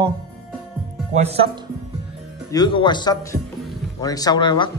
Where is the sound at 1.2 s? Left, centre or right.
Right.